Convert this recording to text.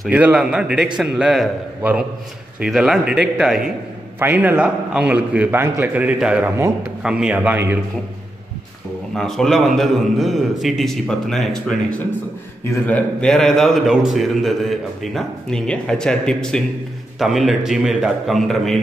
So இதெல்லாம் தான் டிடெக்ஷனில் வரும். ஸோ இதெல்லாம் டிடெக்ட் ஆகி ஃபைனலாக அவங்களுக்கு பேங்க்கில் கிரெடிட் ஆகிற அமௌண்ட் கம்மியாக தான் இருக்கும். ஸோ நான் சொல்ல வந்தது வந்து சிடிசி பற்றின எக்ஸ்ப்ளனேஷன்ஸ். இதில் வேறு ஏதாவது டவுட்ஸ் இருந்தது அப்படின்னா நீங்கள் hrtipsintamil@gmail.comன்ற மெயில்.